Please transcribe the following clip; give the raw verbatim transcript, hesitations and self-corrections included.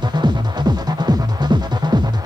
(no speech)